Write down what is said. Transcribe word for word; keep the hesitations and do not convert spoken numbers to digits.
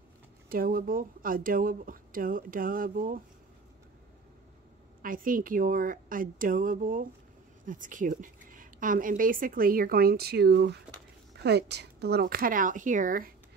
Doable, adorable, do, doable. I think you're adorable. That's cute. Um, and basically you're going to put the little cutout here.